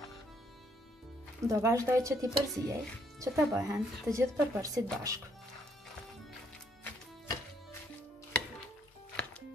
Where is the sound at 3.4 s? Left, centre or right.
Centre.